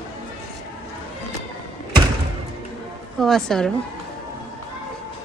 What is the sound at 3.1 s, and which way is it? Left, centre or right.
Speech, centre.